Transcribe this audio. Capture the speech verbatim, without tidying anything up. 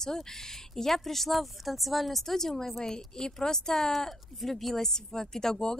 И я пришла в танцевальную студию My Way и просто влюбилась в педагога.